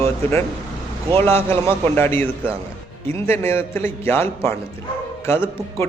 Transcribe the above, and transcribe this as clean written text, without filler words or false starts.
கோலாகலமாக கொண்டாடி இருக்கிறாங்க. இந்த நேரத்தில் யாழ்ப்பாணத்தில் கருப்பு கொடி.